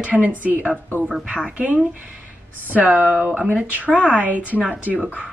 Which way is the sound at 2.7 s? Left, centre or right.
Right.